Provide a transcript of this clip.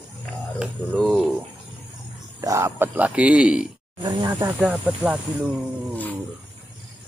Taruh dulu. Dapat lagi. Ternyata dapat lagi, lur.